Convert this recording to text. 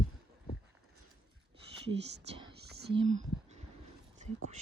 6, 7. Цей кущ.